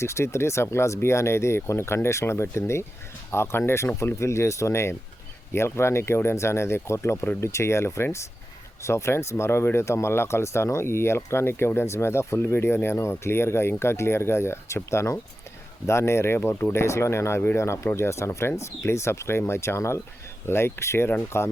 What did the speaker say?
63 sub clause B అనేది కొన్ని కండిషన్లు పెట్టింది. ఆ కండిషన్ ఫుల్ఫిల్ చేస్తూనే ఎలక్ట్రానిక్ ఎవిడెన్స్ అనేది కోర్టులో ప్రొడ్యూస్ చేయాలి friends. So friends, మరో వీడియోతో మళ్ళీ కలుస్తాను. ఈ ఎలక్ట్రానిక్ ఎవిడెన్స్ మీద ఫుల్ వీడియో నేను క్లియర్గా, ఇంకా క్లియర్గా చెప్తాను. దాన్ని రేపు 2 డేస్లో నేను ఆ వీడియోని అప్లోడ్ చేస్తాను friends. Please subscribe my channel, like, share and comment.